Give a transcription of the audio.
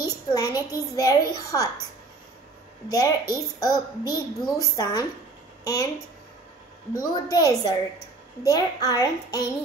This planet is very hot. There is a big blue sun and blue desert. There aren't any